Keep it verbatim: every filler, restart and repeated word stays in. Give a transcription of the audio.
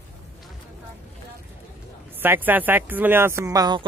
Sakson sakkiz million so'm baho.